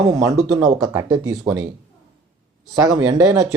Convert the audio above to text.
మండుతున్న ఒక కట్టె తీసుకొని సగం ఎండైన.